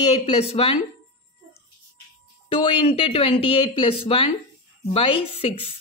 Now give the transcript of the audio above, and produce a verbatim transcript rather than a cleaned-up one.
Eight plus one, two into twenty eight plus one by six.